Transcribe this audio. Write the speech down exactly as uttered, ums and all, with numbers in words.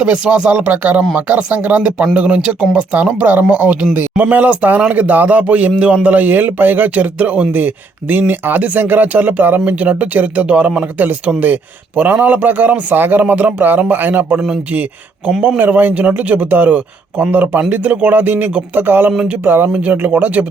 విశ్వాసాల ప్రకారం మకర సంక్రాంతి పండుగ నుంచి కుంభస్థానం ప్రారంభం అవుతుంది. కుంభమేళా స్థానానికి దాదాపు ఎనిమిది వందల ఏళ్ళు పైగా చరిత్ర ఉంది. దీన్ని ఆది శంకరాచార్యులు ప్రారంభించినట్టు చరిత్ర ద్వారా మనకు తెలుస్తుంది. పురాణాల ప్రకారం సాగర మథనం ప్రారంభం అయినప్పటి నుంచి కుంభం నిర్వహించినట్లు చెబుతారు. కొందరు పండితులు కూడా దీన్ని గుప్త కాలం నుంచి ప్రారంభించినట్లు కూడా చెబుతారు.